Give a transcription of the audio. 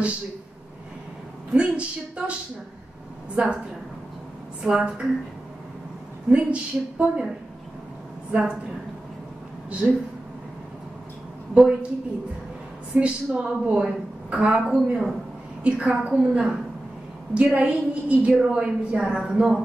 Жив. Нынче тошно, завтра сладко. Нынче помер, завтра жив. Бой кипит, смешно обоим, как умен и как умна. Героине и героям я равно.